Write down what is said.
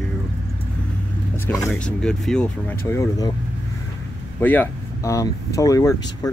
That's gonna make some good fuel for my Toyota though. But yeah, totally works.